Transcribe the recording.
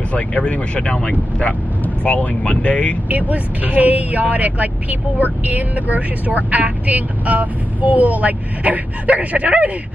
Was like everything was shut down like that following Monday. It was chaotic. Like people were in the grocery store acting a fool. Like they're gonna shut down everything.